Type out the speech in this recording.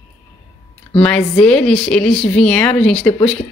Mas eles vieram, gente, depois que